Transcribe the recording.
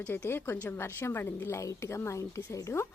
అయితే కొంచెం వర్షం పడింది లైట్గా మా ఇంటి సైడు.